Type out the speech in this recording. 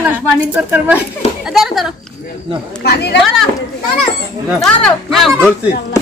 পানির দরকার ভাই। দাঁড়া দাঁড়া, পানি দাঁড়া দাঁড়া, ধরছি।